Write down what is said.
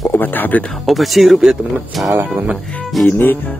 Kok obat tablet? Obat sirup ya teman-teman. Salah teman-teman. Ini